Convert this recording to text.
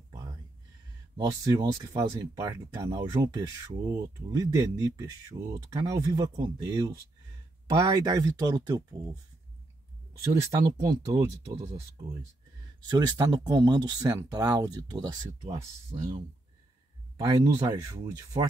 Pai. Nossos irmãos que fazem parte do canal João Peixoto, Lideni Peixoto, canal Viva com Deus. Pai, dai vitória ao teu povo. O Senhor está no controle de todas as coisas. O Senhor está no comando central de toda a situação. Pai, nos ajude, fortalece.